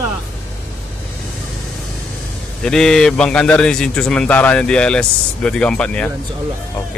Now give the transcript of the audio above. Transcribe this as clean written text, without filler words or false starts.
Jadi Bang Kandar ini cincu sementaranya di ALS 234 nih ya. Ya, insya Allah. Oke.